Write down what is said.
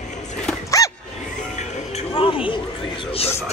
Two or more of these.